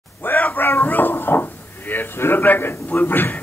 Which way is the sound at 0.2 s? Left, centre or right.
Left.